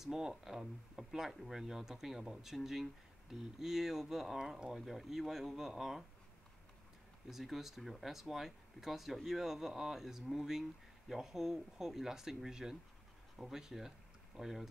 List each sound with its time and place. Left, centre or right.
0.0 s speech: centre
7.2 s speech: centre